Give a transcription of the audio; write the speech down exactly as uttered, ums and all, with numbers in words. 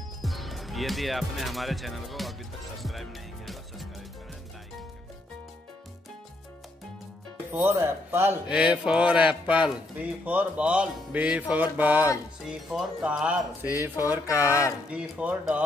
यदि आपने हमारे चैनल को अभी तक सब्सक्राइब नहीं किया तो सब्सक्राइब करें, लाइक करें। A for apple, A for apple, B for ball, B for ball, C for car, C for car, D for dog.